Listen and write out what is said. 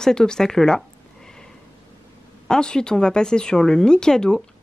Cet obstacle-là. Ensuite, on va passer sur le Mikado.